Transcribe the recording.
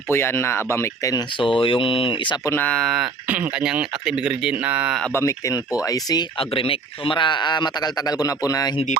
Po yan na abamectin. So yung isa po na kanyang active ingredient na abamectin po ay si Agrimec. So matagal-tagal ko na po na hindi